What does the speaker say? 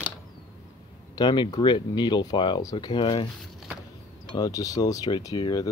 Diamond grit needle files, okay? I'll just illustrate to you here.